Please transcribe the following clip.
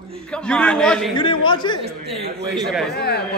Come on, You didn't watch it? Este güey.